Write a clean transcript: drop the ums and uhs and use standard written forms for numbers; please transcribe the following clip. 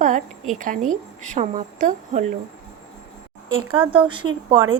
পাঠ এখানেই সমাপ্ত হলো। একাদশীর পরের।